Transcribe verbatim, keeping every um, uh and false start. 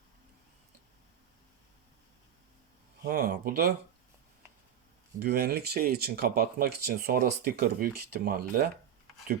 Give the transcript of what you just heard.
Ha, bu da güvenlik şeyi için, kapatmak için, sonra sticker büyük ihtimalle. Tüp.